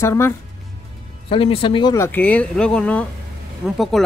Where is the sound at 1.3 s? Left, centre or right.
Left; by 4.0 s centre.